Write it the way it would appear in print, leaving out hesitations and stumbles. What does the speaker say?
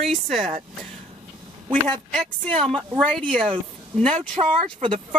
Reset. We have XM radio, no charge for the